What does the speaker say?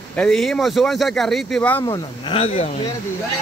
Le dijimos, súbanse al carrito y vámonos. Nada.